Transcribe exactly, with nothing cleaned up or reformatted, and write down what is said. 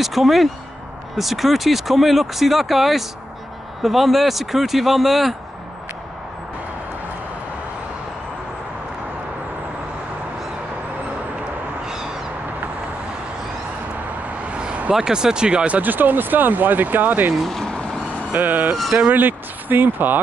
Is coming. The security is coming. Look, see that, guys? The van there, security van there. Like I said to you guys, I just don't understand why they're guarding uh, derelict theme park.